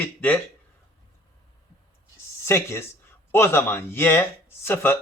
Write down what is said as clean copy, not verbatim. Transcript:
Eşittir 8. O zaman y 0.